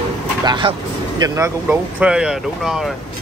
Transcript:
Đã, nhìn nó cũng đủ phê rồi, đủ no rồi.